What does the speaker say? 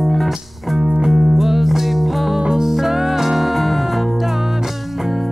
Was the pulse of diamonds.